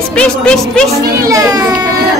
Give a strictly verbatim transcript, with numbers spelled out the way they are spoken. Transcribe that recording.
Peace, peace, peace.